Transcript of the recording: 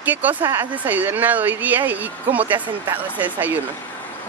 ¿Qué cosa has desayunado hoy día y cómo te ha sentado ese desayuno?